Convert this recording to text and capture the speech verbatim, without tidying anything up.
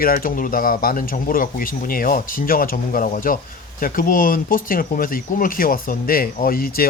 할 정도로다가 많은 정보를 갖고 계신 분이에요. 진정한 전문가라고 하죠. 제가 그분 포스팅을 보면서 이 꿈을 키워왔었는데 어, 이제.